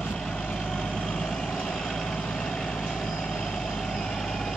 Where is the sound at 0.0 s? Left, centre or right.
Centre.